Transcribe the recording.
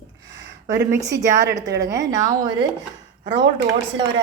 ஒரு mixie jar எடுத்துக்கிடுங்க. நான் ஒரு ரோல்டு ஓட்ஸில் ஒரு